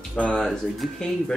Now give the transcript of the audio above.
Is a UK.